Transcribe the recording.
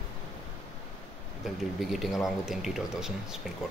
That will be getting along with NT12000 spin coat.